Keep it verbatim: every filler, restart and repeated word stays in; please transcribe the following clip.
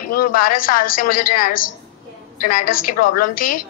बारह साल से मुझे टिनाइटस टिनाइटस की प्रॉब्लम थी।